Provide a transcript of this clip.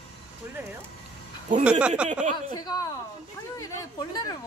벌레예요? 아, 제가 화요일에 벌레를.